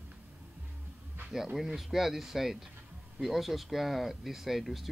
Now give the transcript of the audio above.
Yeah, when we square this side, we also square this side, we still